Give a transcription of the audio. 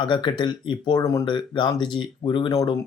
അകക്കെട്ടിൽ ഇപ്പോഴുമുണ്ട് Gandhiji ഗുരുവിനോടും.